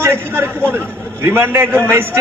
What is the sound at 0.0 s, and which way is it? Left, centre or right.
A man's voice, right.